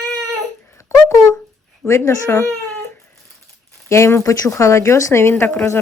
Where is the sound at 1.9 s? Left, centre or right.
Left.